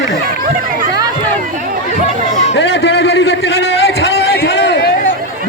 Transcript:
এরা জোরাজোরি করছে কেন? এ ছাড়ো, এ ছাড়ো।